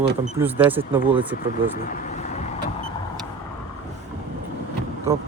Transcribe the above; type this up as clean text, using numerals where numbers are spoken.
Було там плюс 10 на вулиці приблизно. Тобто